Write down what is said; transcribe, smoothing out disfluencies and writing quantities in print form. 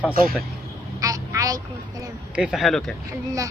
صوتك. عليكم السلام. كيف حالك؟ الحمد لله.